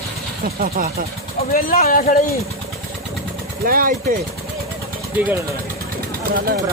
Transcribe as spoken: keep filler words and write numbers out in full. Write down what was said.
ओ वेला होया खड़े। ले आ इत्थे। की करना?